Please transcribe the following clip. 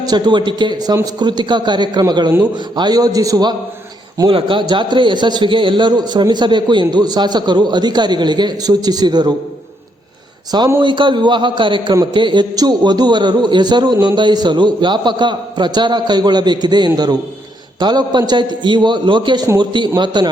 ಚಟುವಟಿಕೆ, ಸಾಂಸ್ಕೃತಿಕ ಕಾರ್ಯಕ್ರಮಗಳನ್ನು ಆಯೋಜಿಸುವ ಮೂಲಕ ಜಾತ್ರೆ ಯಶಸ್ವಿಗೆ ಎಲ್ಲರೂ ಶ್ರಮಿಸಬೇಕು ಎಂದು ಶಾಸಕರು ಅಧಿಕಾರಿಗಳಿಗೆ ಸೂಚಿಸಿದರು. ಸಾಮೂಹಿಕ ವಿವಾಹ ಕಾರ್ಯಕ್ರಮಕ್ಕೆ ಹೆಚ್ಚು ವಧುವರರು ಹೆಸರು ನೋಂದಾಯಿಸಲು ವ್ಯಾಪಕ ಪ್ರಚಾರ ಕೈಗೊಳ್ಳಬೇಕಿದೆ ಎಂದರು. ತಾಲೂಕ್ ಪಂಚಾಯತ್ ಇಒ ಲೋಕೇಶ್ ಮೂರ್ತಿ ಮಾತನಾಡಿ.